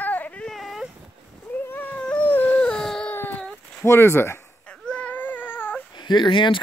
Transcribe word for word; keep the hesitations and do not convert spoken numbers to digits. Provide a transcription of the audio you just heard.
What is it? You got your hands